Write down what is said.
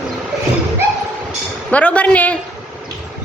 બરોબર ને?